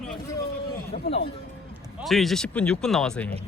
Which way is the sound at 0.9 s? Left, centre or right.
Left.